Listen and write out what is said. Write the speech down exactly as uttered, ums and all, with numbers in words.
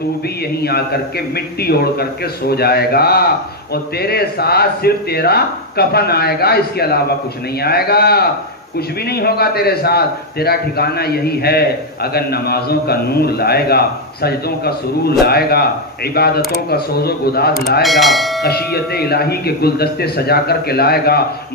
तू भी यहीं आकर के मिट्टी ओढ़ करके सो जाएगा और तेरे साथ सिर्फ तेरा कफन आएगा, इसके अलावा कुछ नहीं आएगा, कुछ भी नहीं होगा तेरे साथ। तेरा ठिकाना यही है। अगर नमाजों का नूर लाएगा, सजदों का सुरूर लाएगा, इबादतों का सोज़ो गुदाज़ लाएगा, खशियत इलाही के गुलदस्ते सजा कर के लाएगा।